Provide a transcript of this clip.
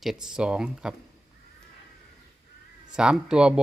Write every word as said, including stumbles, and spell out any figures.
เจ็ดสองครับ สามตัวบ